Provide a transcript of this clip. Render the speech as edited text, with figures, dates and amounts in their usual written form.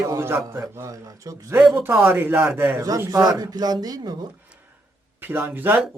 Olacaktı. Vay vay, çok güzel. Ve bu tarihlerde Ruslar Hocam güzel bir plan değil mi bu? Plan güzel.